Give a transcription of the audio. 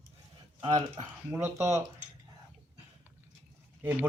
আর মূলত এই।